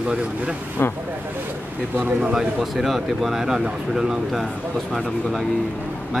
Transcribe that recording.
गऱ्यो भनेर त्यो बनाउनलाई अहिले बसेर त्यो बनाएर अहिले हस्पिटलमा उता पोस्टमार्टमको लागि।